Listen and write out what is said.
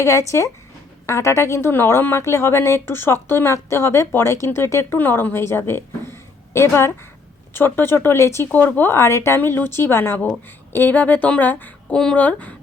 গেছে। আটাটা কিন্তু নরম মাখলে হবে না, একটু শক্তই মাখতে হবে, পরে কিন্তু এটা একটু নরম হয়ে যাবে। এবার ছোট্ট ছোট লেচি করব আর এটা আমি লুচি বানাবো। এইভাবে তোমরা কুমড়োর